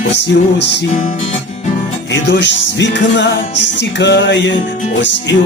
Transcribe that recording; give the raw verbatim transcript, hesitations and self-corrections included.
Ось і осінь, і дощ з вікна стікає, ось і.